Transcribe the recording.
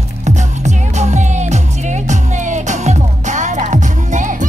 눈빛을 보내 눈치를 주네 근데 못 알아듣네.